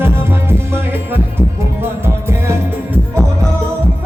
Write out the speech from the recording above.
มาเห็นกันผมก็นอนแขนโอ้น้อง